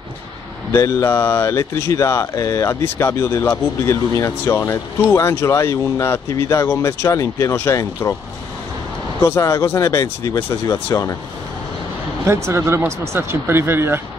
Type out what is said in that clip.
Dell'elettricità a discapito della pubblica illuminazione. Tu, Angelo, hai un'attività commerciale in pieno centro. Cosa ne pensi di questa situazione? Penso che dovremmo spostarci in periferia.